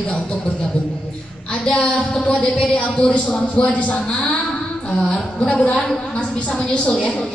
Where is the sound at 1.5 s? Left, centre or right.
Left.